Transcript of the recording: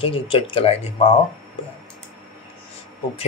ចឹងយើងចុចកន្លែងនេះមកបាទ។ OK។